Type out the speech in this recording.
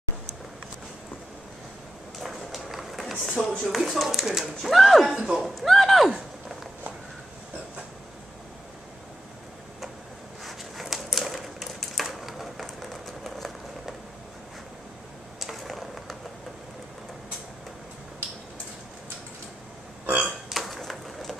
That's torture. We're torturing them. Do you want to have the ball? No, no.